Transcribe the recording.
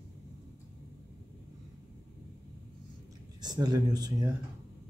Sinirleniyorsun ya.